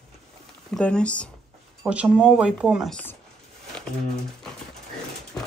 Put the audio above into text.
Denis, hoćemo ovo i pomes.